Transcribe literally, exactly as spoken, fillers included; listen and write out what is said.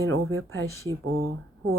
오백팔십오.